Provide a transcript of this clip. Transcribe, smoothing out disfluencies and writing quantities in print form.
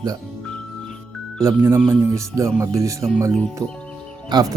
Alam niyo naman yung isda, mabilis lang maluto. After